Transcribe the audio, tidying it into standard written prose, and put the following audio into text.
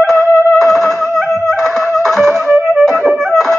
(no speech)